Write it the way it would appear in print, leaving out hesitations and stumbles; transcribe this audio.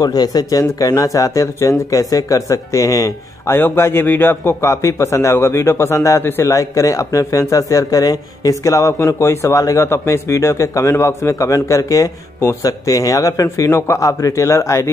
जैसे चेंज करना चाहते हैं तो चेंज कैसे कर सकते हैं। I hope guys ये वीडियो आपको काफ़ी पसंद आया होगा। वीडियो पसंद आया तो इसे लाइक करें, अपने फ्रेंड्स से शेयर करें। इसके अलावा आपको कोई सवाल रहेगा तो अपने इस वीडियो के कमेंट बॉक्स में कमेंट करके पूछ सकते हैं। अगर फ्रेंड फिनो का आप रिटेलर आईडी।